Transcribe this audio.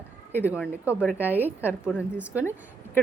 ఇదిగోండి కొబ్బరికాయ కర్పూరం తీసుకొని ఇక్కడ.